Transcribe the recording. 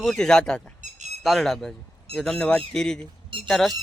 પૂરથી જતા હતા તારડા બાજુ, એ તમને વાત કરી હતી. ત્યાં રસ્તા.